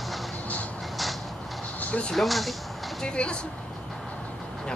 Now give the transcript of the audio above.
Terus bilang nanti.